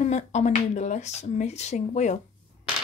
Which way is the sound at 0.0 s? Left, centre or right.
Left.